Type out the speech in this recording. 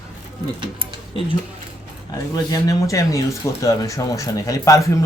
দেখুন এই আর এগুলো যেমনি মোচা এমনি ইউজ করতে পারবেন, সমস্যা নেই, খালি পারফিউম।